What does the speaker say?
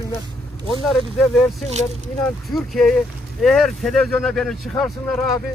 Onları bize versinler. İnan Türkiye'yi eğer televizyona beni çıkarsınlar abi.